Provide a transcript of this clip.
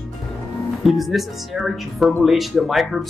It is necessary to formulate the microbes.